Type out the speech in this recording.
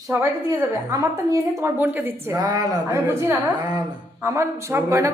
সবাইকে দিয়ে যাবে, আমার তো নিয়ে নিয়ে তোমার বোনকে দিচ্ছে। না না, আমি বুঝি না, না না, আমার সব গয়না।